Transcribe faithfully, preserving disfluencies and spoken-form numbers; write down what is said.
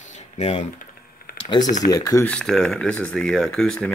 Now, this is the Acosta, this is the Acoustune.